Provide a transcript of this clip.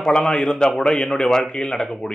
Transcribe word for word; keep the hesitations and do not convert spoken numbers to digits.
பலனாக இருந்தால் கூட என்னுடைய வாழ்க்கையில் நடக்கக்கூடிய.